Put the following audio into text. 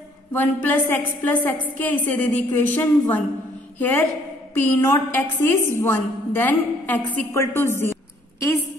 1 plus x plus x के, इसे दे दी equation 1। Here p naught x is 1, then x equal to 0 is।